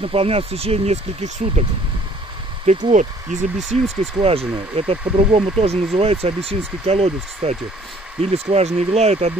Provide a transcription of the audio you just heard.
Наполняться в течение нескольких суток. Так вот, из абиссинской скважины, это по-другому тоже называется абиссинский колодец, кстати, или скважина игла, это